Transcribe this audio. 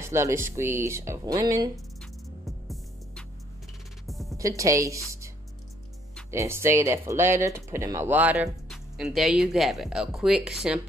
Slowly squeeze of lemon to taste. Then save that for later to put in my water. And there you have it, a quick, simple.